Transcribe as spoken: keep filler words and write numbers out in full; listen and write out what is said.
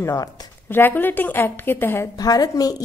North. Regulating act के तहत भारत में।